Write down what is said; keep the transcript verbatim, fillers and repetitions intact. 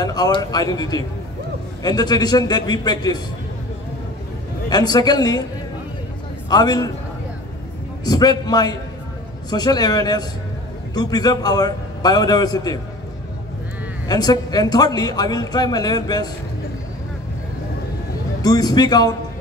And our identity and the tradition that we practice. And secondly, I will spread my social awareness to preserve our biodiversity. And, sec- and thirdly, I will try my level best to speak out.